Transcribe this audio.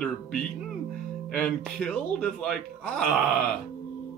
They're beaten and killed? It's like, ah.